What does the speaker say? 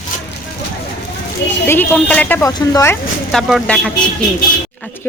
দেখি কোন কালারটা পছন্দ হয়, তারপর দেখাচ্ছি কি নিচ্ছি। আজকে।